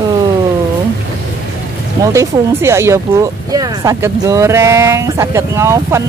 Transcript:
Multifungsi ya, Bu. Ya. Saged goreng, saged ngoven.